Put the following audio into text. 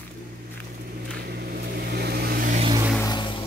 (no speech)